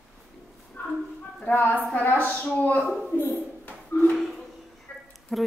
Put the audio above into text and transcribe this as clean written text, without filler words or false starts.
Раз, хорошо.